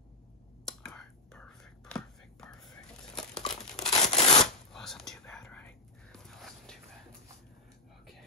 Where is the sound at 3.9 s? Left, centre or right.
Left.